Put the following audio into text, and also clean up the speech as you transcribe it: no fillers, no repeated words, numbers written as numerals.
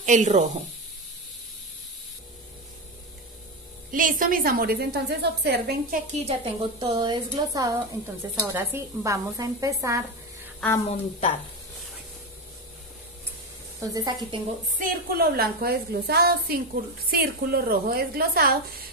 El rojo. Listo, mis amores, entonces observen que aquí ya tengo todo desglosado. Entonces ahora sí vamos a empezar a montar. Entonces aquí tengo círculo blanco desglosado, círculo rojo desglosado.